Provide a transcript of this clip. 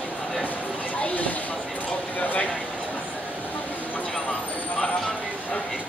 こちらは。